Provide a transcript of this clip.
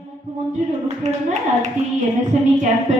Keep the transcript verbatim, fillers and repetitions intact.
মুখ্যমন্ত্রীর অনুপ্রেরণায় আজকে এই এমএসএমই ক্যাম্পের।